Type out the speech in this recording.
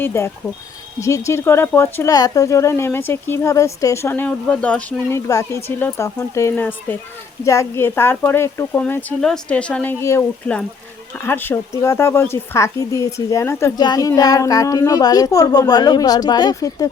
দেখো ঝিরঝির করে পড়ছিল, এত জোরে নেমেছে, কিভাবে স্টেশনে উঠবো, 10 মিনিট বাকি ছিল তখন ট্রেন আসতে। যাক গিয়ে তারপরে একটু কমেছিল, স্টেশনে গিয়ে উঠলাম। আর সত্যি কথা বলছি, ফাঁকি দিয়েছি জানো তো, জানি না আর কাটিনি, কি করবো বলো, বৃষ্টিতে বাড়ি ফিরতে।